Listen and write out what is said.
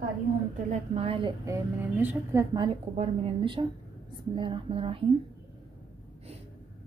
عليهم 3 معالق من النشا، 3 معالق كبار من النشا. بسم الله الرحمن الرحيم.